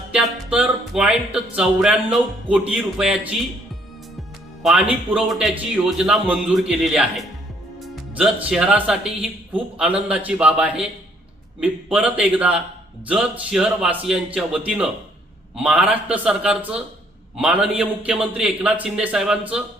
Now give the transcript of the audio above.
77.94 कोटी रुपयाची पाणी पुरवठ्याची योजना मंजूर केलेली आहे. जत शहरासाठी ही खूप आनंदाची बाब आहे. मी परत एकदा जत शहरवासियांच्या वतीनं महाराष्ट्र सरकारचं, माननीय मुख्यमंत्री एकनाथ शिंदे साहेबांचं.